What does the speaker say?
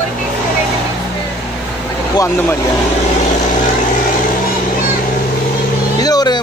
ஓ, அந்த மாதிரியா? இதில் ஒரு